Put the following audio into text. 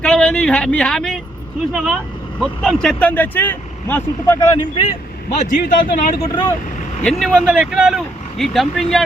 ఎక్కడ పోయింది మీ హామీ? చూసినావా? మొత్తం చెత్తను తెచ్చి మా చుట్టుపక్కల నింపి మా జీవితాలతో ఆడుకుంటారు. ఎన్ని వందల ఎకరాలు ఈ డంపింగ్ యార్డ్.